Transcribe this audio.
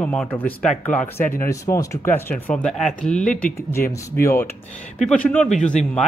Amount of respect, Clark said in a response to question from the athletic James Biot. People should not be using my